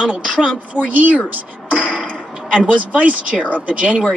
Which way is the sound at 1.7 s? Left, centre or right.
Right.